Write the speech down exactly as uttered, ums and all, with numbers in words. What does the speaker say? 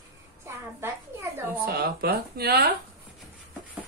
Sahabatnya dong. Sahabatnya.